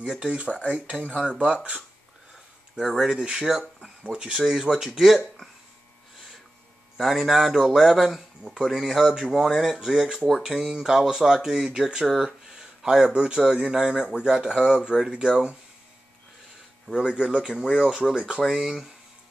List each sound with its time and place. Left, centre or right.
0.0 s speech: centre
0.7 s speech: right
2.8 s speech: centre
7.0 s speech: centre
16.9 s speech: centre
18.0 s speech: centre